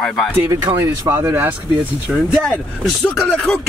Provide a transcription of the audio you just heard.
All right, bye. David calling his father to ask if he has insurance. Dad,